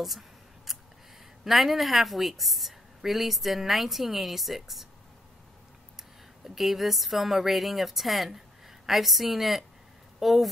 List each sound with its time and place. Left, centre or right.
0.7 s scissors: centre
1.4 s a woman's voice: centre
6.4 s a woman's voice: centre